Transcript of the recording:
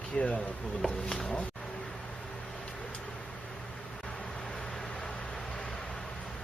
기아 부분들은요.